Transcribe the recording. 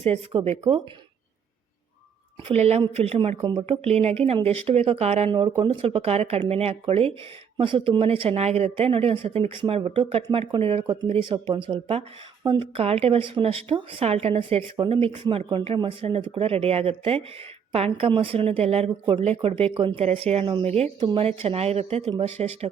ಸೇರಿಸ್ಕೋಬೇಕು. ಫುಲ್ಲೆಲ್ಲ filter ಮಾಡ್ಕೊಂಬಿಟ್ಟು ಕ್ಲೀನಾಗಿ ನಮ್ಗೆ ಎಷ್ಟು ಬೇಕೋ ಖಾರ ನೋಡಿಕೊಂಡು ಸ್ವಲ್ಪ ಖಾರ ಕಡಿಮೆನೇ ಹಾಕ್ಕೊಳ್ಳಿ. ಮೊಸರು ತುಂಬಾ ಚೆನ್ನಾಗಿರುತ್ತೆ ನೋಡಿ. ಒಂದು ಸತಿ ಮಿಕ್ಸ್ ಮಾಡಿಬಿಟ್ಟು ಕಟ್ ಮಾಡ್ಕೊಂಡಿರೋ ಕೊತ್ತಂಬರಿ ಸೊಪ್ಪು ಒಂದು ಸ್ವಲ್ಪ, ಒಂದು 1/4 ಟೇಬಲ್ ಸ್ಪೂನಷ್ಟು ಸಾಲ್ಟನ್ನು ಸೇರಿಸ್ಕೊಂಡು ಮಿಕ್ಸ್ ಮಾಡಿಕೊಂಡ್ರೆ ಮೊಸರು ಅನ್ನೋದು ಕೂಡ ರೆಡಿ ಆಗುತ್ತೆ. ಪಾನಕ ಮೊಸರು ಅನ್ನೋದು ಎಲ್ಲರಿಗೂ ಕೊಡಲೇ ಕೊಡಬೇಕು ಅಂತಾರೆ ಶ್ರೀರಾಮನವಮಿಗೆ. ತುಂಬಾ ಚೆನ್ನಾಗಿರುತ್ತೆ, ತುಂಬ ಶ್ರೇಷ್ಠ.